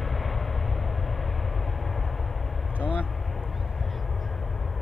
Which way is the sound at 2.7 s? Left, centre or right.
Right.